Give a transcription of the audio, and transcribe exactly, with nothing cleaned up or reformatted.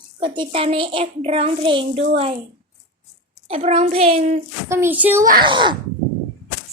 กดติดตามในแอปร้องเพลงด้วย แอปร้องเพลงก็มีชื่อว่า